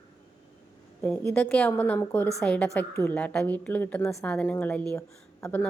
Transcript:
ഇതൊക്കെ ആകുമ്പോൾ നമുക്കൊരു സൈഡ് എഫക്റ്റും ഇല്ല കേട്ടോ. വീട്ടിൽ കിട്ടുന്ന സാധനങ്ങളല്ലയോ. അപ്പം.